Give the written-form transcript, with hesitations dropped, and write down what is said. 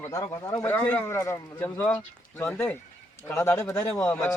વધારો વધારો મચ્છી. રામ રામ રામ. કેમ છો? શાંતિ? ઘણા દાડે વધારે.